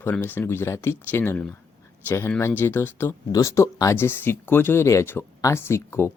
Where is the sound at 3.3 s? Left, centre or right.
Left.